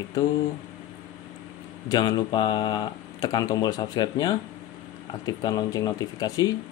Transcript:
Itu jangan lupa tekan tombol subscribe-nya, aktifkan lonceng notifikasi.